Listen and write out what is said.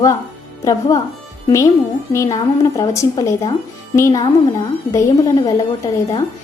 ప్రభువా, మేము నీ నామమున ప్రవచింపలేదా? నీ నామమున దయ్యములను వెళ్ళగొట్టలేదా?